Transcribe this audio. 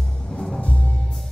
(no speech)